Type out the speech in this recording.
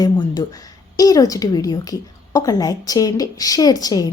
ముందు ఈ రోజుటి వీడియోకి ఒక లైక్ చేయండి, షేర్ చేయండి.